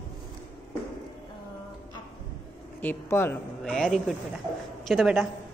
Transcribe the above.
Apple. Very good બેટા. છે તો બેટા.